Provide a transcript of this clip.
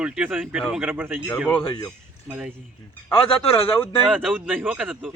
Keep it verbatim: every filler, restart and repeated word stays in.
ઉલટી થઈ, પેટમાં ગડબડ થઈ ગઈ. ગરબડો થઈ ગયો. મજા આવી ગઈ. હવે જતો રહે, જવું જ નહીં. હા, જવું જ નહીં હો કે જતું.